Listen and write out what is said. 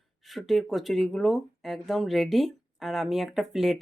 শুটির কচুরিগুলো একদম রেডি। আর আমি একটা প্লেট।